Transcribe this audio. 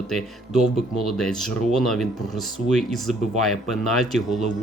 Довбик молодець, Жирона, він прогресує і забиває пенальті головою.